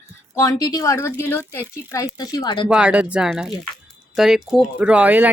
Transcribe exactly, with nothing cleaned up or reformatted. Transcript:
Quantity वाढवत गेलो, त्याची प्राइस तशी वाढत वाढत जाणार. Yes. तर एक खूप रॉयल.